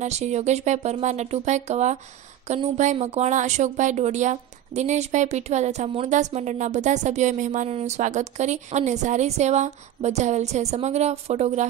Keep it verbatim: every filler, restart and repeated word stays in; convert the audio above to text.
શ્રી યોગેશભાઈ પરમાર, નટુભાઈ કવા, કનુભાઈ મકવાણા, અશોકભાઈ ડોડિયા, દિનેશભાઈ પીઠવા તથા મૂળદાસ મંડળના બધા સભ્યોએ મહેમાનોનું સ્વાગત કરી અને સારી સેવા બજાવેલ છે. સમગ્ર ફોટોગ્રાફી.